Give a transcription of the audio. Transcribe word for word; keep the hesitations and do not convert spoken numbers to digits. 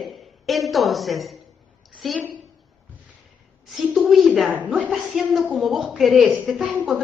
Entonces, ¿sí? Si tu vida no está siendo como vos querés, te estás encontrando